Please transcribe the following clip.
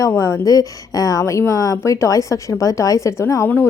அவன் வந்து இவன் போய் டாய்ஸ் செக்ஷன் பார்த்து டாய்ஸ் எடுத்தோடனே அவனும்.